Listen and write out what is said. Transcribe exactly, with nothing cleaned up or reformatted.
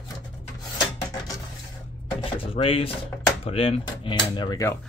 Make sure this is raised, put it in, and there we go.